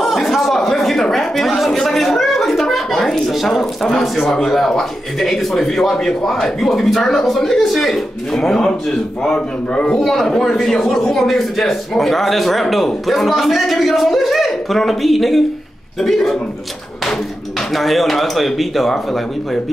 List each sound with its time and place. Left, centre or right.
0.0 s a sound: centre
1.0 s a man's voice: centre
17.7 s a man's voice: centre